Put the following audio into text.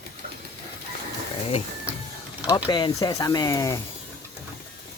Okay. Open sesame.